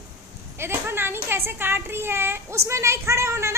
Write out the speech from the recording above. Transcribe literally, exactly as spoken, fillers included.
ये देखो नानी कैसे काट रही है, उसमें नहीं खड़े होना।